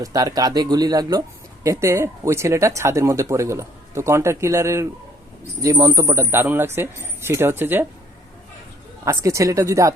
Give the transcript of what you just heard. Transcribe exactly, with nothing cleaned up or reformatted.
তার কাঁধে গুলি লাগলো, এতে ওই ছেলেটা ছাদের মধ্যে পড়ে গেল। তো কন্ট্রাক্ট কিলারের যে মন্তব্যটা দারুণ লাগছে, সেটা হচ্ছে যে আজকে ছেলেটা যদি।